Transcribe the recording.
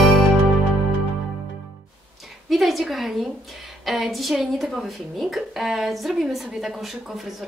Witajcie kochani. Dzisiaj nietypowy filmik. Zrobimy sobie taką szybką fryzurę.